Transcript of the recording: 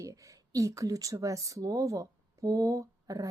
І ключове слово «по.